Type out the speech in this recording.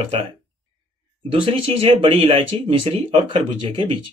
करता है। दूसरी चीज है बड़ी इलायची, मिश्री और खरबूजे के बीज।